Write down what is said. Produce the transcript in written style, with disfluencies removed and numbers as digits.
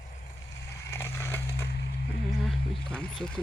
มีความสุข